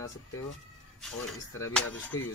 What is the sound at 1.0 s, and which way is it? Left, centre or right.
Speech, centre.